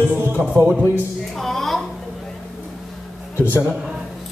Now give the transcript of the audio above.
Come forward, please. To the center.